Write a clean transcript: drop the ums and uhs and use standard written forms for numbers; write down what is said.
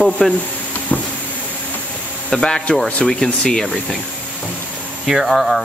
Open the back door so we can see everything. Here are our